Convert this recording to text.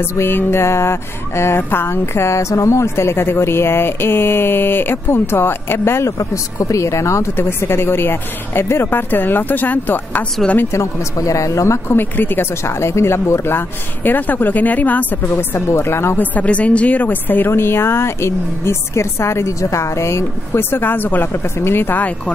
Swing, punk, sono molte le categorie e appunto è bello proprio scoprire, no, tutte queste categorie. È vero, parte nell'Ottocento assolutamente non come spogliarello, ma come critica sociale, quindi la burla. In realtà quello che ne è rimasto è proprio questa burla, no? Questa presa in giro, questa ironia e di scherzare, di giocare, in questo caso con la propria femminilità e con